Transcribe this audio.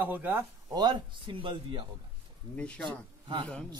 होगा और सिंबल दिया होगा, निशान। हाँ।